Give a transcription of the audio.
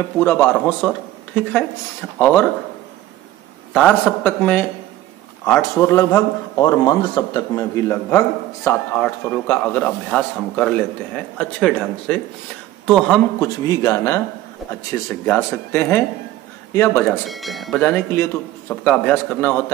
पूरा 12 स्वर, ठीक है, और तार सप्तक में 8 स्वर लगभग और मंद्र सप्तक में भी लगभग 7-8 स्वरों का अगर अभ्यास हम कर लेते हैं अच्छे ढंग से, तो हम कुछ भी गाना अच्छे से गा सकते हैं या बजा सकते हैं। बजाने के लिए तो सबका अभ्यास करना होता है।